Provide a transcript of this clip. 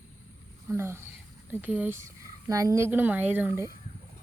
ഉണ്ടോ? ഇതൊക്കെ ഗൈസ് നനഞ്ഞിക്കണ് മഴയതുകൊണ്ട്.